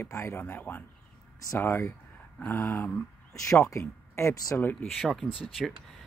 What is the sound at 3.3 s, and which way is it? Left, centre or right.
Speech, left.